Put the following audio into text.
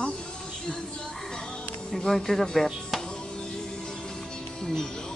You're going to the vet.